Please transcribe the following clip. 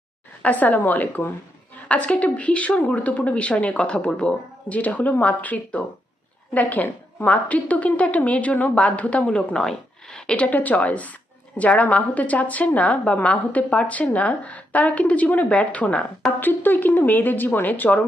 আসসালামু আলাইকুম। আজকে একটা ভীষণ গুরুত্বপূর্ণ বিষয় নিয়ে কথা বলবো, যেটা হলো মাতৃত্ব। দেখেন, মাতৃত্ব কিন্তু একটা মেয়ের জন্য বাধ্যতামূলক নয়, এটা একটা চয়েস। যারা মা হতে চাচ্ছেন না বা মা হতে পারছেন না, তারা কিন্তু জীবনে ব্যর্থ না। মাতৃত্বই কিন্তু মেয়েদের জীবনে চরম।